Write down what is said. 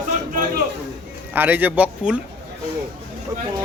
আর এই যে বকফুল?